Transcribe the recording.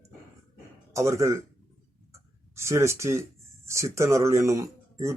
அவர்கள் ஸ்ரீலஸ்ரீ சித்தனருள் என்னும்.